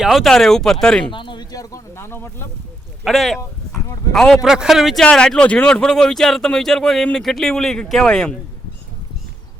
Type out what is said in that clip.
આવતા રહે ઉપર તરીને. નાનો વિચાર કોણ? નાનો મતલબ? અરે, આવો પ્રખર વિચાર, આટલો ઝીણવટ ભરકો વિચાર, તમે વિચાર કરો એમની કેટલી ઓલી કહેવાય એમ.